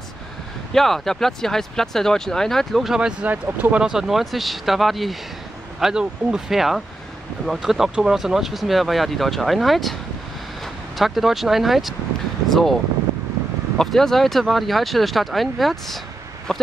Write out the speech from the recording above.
Ja, der Platz hier heißt Platz der Deutschen Einheit. Logischerweise seit Oktober 1990, da war die, also ungefähr, am 3. Oktober 1990 wissen wir, war ja die Deutsche Einheit. Tag der Deutschen Einheit. So, auf der Seite war die Haltestelle stadteinwärts. Auf der